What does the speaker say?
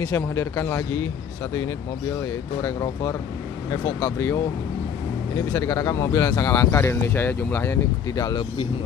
Ini saya menghadirkan lagi satu unit mobil, yaitu Range Rover Evoque Cabrio. Ini bisa dikatakan mobil yang sangat langka di Indonesia ya. Jumlahnya ini tidak lebih